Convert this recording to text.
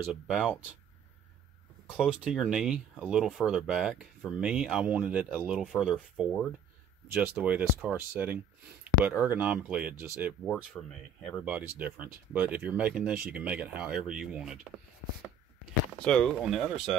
Is about close to your knee, a little further back. For me, I wanted it a little further forward, just the way this car's setting. But ergonomically, it works for me. Everybody's different. But if you're making this, you can make it however you want it. So on the other side,